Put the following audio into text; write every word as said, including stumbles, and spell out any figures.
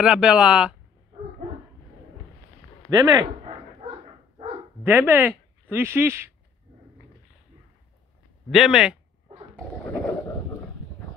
Arabela. Jdeme. Jdeme, slyšíš? Jdeme.